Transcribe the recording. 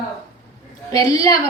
എല്ലാവർക്കും.